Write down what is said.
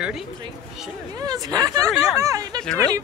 30? Shit. Yes. You're very young. I look You're really